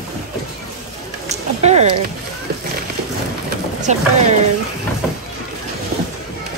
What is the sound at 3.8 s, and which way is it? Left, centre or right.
Speech, centre.